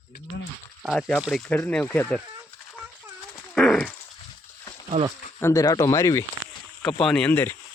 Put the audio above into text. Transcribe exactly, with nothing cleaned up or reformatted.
આ છે આપણે ઘરને ખેતર. હાલો, અંદર આટો મારવી કપાની અંદર.